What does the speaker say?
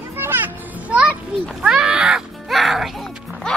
Sharpie.